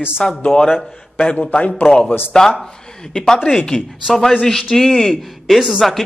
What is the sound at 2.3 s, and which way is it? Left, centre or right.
Speech, centre.